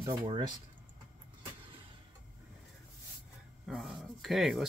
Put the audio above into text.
Double wrist. Okay, let's